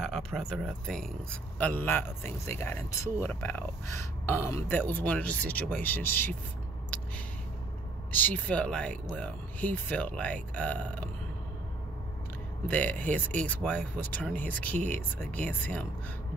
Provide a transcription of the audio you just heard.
A plethora of things, a lot of things they got into it about. That was one of the situations she felt like, well, he felt like that his ex-wife was turning his kids against him.